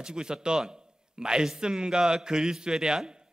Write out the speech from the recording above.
가지고 있었던 말씀과 그리스도에 대한